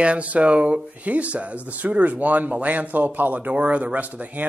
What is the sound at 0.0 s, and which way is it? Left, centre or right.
Speech, right.